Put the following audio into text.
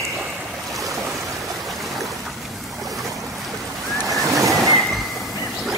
(no speech)